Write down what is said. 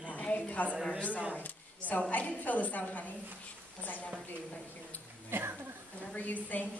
Because of our sowing. So I didn't fill this out, honey, because I never do, but here. Whatever you think.